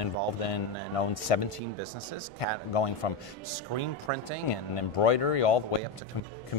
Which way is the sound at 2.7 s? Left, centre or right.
Left.